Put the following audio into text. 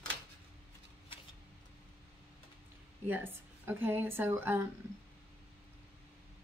Yes. Okay, so,